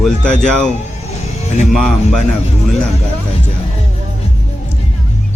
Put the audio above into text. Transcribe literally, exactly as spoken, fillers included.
બોલતા જાઓ અને મા અંબાના ગુણલા ગાતા જાઓ.